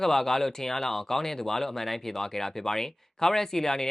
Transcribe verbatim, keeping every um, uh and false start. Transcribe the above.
ကဘာကားလို့ထင်ရလောက်အောင်ကောင်းတဲ့သူပါလို့အမှန်တိုင်းဖြေသွားခဲ့တာဖြစ်ပါတယ်။ခါရက်စီလာအနေ